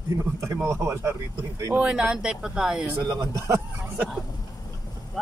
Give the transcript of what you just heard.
Hindi naman tayo mawawala rito. Hintayin Oo, inaantay pa tayo. Isa lang ang daan.